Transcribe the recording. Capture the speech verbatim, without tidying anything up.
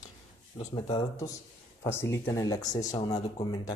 Los metadatos facilitan el acceso a una documentación.